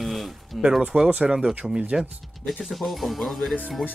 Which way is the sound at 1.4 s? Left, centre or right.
Right.